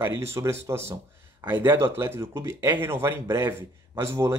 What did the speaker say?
Carille sobre a situação. A ideia do atleta e do clube é renovar em breve, mas o volante